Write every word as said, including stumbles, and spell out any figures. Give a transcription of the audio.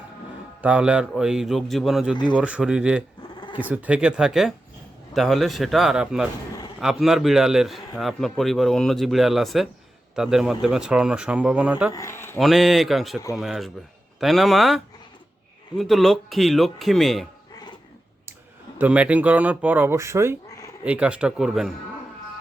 তাহলে আর ওই রোগ জীবাণু যদি ওর শরীরে কিছু থেকে থাকে, তাহলে সেটা আর আপনার আপনার বিড়ালের, আপনার পরিবারের অন্য যে বিড়াল আছে তাদের মাধ্যমে ছড়ানোর সম্ভাবনাটা অনেকাংশে কমে আসবে। তাই না মা? তুমি তো লক্ষ্মী, লক্ষ্মী মেয়ে। তো ম্যাটিং করানোর পর অবশ্যই এই কাজটা করবেন।